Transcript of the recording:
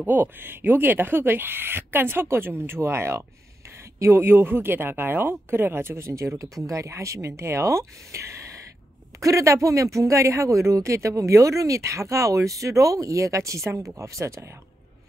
여기에다 흙을 약간 섞어주면 좋아요. 요 흙에다가요. 그래가지고 이제 이렇게 분갈이 하시면 돼요. 그러다 보면 분갈이 하고 이렇게 있다 보면 여름이 다가올수록 얘가 지상부가 없어져요.